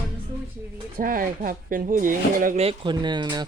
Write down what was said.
คนสู้ชีวิต ใช่ครับ เป็นผู้หญิงตัวเล็กๆคนหนึ่งนะ